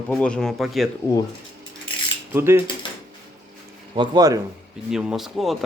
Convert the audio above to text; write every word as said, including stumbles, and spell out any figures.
Положимо пакет у туди, в акваріум, піднімемо скло.